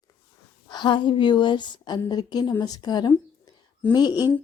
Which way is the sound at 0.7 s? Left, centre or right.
Left.